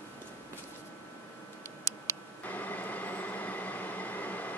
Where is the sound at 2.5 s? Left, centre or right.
Left.